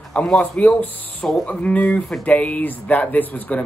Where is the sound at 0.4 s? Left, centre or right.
Left.